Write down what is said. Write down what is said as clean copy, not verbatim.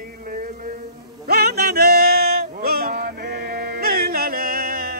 Tuonane, milele.